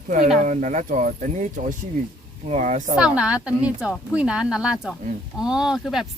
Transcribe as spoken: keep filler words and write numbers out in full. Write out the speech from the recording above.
เพื่อนาละจอแต่นี่จอชีวิตเพื่อ เศร้านะตันนี่จอพุ้ยนะนาลาจอ อืม อ๋อคือแบบ。